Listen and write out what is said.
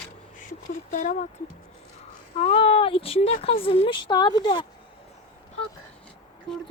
Şu kurtlara bakın. Aa, içinde kazılmış daha bir de. Bak. Gördün.